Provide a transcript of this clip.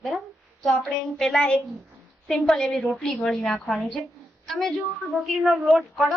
બરાબર? તો આપણે પહેલા એક સિમ્પલ એવી રોટલી વળી નાખવાની છે. તમે જો રોટલીનો લોટ કડક.